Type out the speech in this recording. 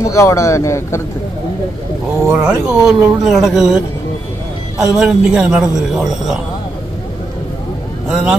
திமுகவோட கருத்து ஒவ்வொரு நாளைக்கு ஒவ்வொரு வீட்டில் நடக்குது. அது மாதிரி இன்றைக்கி அங்கே நடந்திருக்கு, அவ்வளோதான். அதை.